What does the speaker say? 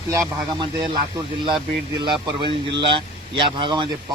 आपल्या भागामध्ये लातूर जिल्हा, बीड जिल्हा, परभणी जिल्हा या भागामध्ये.